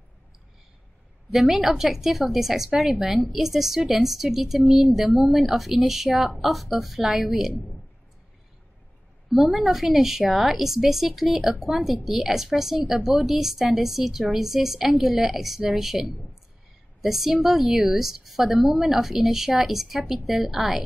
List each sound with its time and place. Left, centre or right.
1.3 s speech: centre
9.3 s speech: centre